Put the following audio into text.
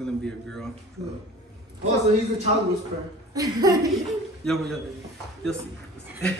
Gonna be a girl. So. Also, he's a child whisperer. You'll see.